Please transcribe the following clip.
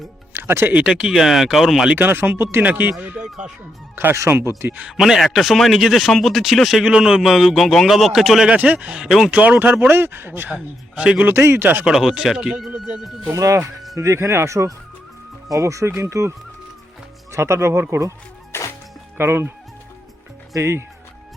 আচ্ছা, এটা কি কারোর মালিকানা সম্পত্তি নাকি? এটাই খাস সম্পত্তি। খাস সম্পত্তি, মানে একটা সময় নিজেদের সম্পত্তি ছিল, সেগুলো গঙ্গাবক্ষে চলে গেছে এবং চর ওঠার পরে সেগুলোতেই চাষ করা হচ্ছে আর কি। তোমরা যদি এখানে আসো অবশ্যই কিন্তু ছাতার ব্যবহার করো, কারণ এই।